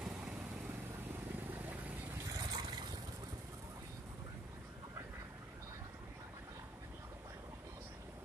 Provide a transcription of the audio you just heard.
(no speech)